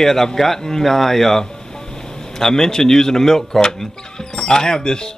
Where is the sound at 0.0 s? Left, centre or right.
Centre.